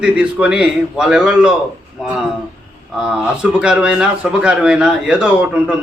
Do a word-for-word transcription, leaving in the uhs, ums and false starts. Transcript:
తీసుకొని వాళ్ళ ఇళ్లల్లో అశుభకార్యమైన శుభకార్యమైన ఏదో ఒకటి ఉంటుంది.